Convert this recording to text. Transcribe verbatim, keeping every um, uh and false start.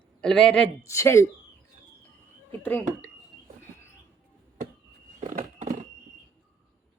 Aloe vera gel ഇത്രയും കൂട്ടി.